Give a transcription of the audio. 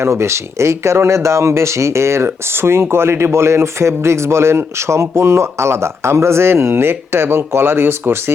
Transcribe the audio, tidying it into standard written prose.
বেশি? এই কারণে দাম বেশি, এর সুইং কোয়ালিটি বলেন, ফেব্রিক্স বলেন, সম্পূর্ণ আলাদা। আমরা যে নেকটা এবং কলার ইউজ করছি,